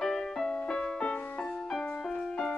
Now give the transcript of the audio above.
(no speech)